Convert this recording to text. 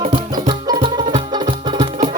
(no speech)